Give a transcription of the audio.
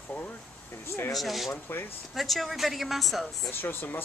Forward. Can you stand in one place? Let's show everybody your muscles. Let's show some muscles.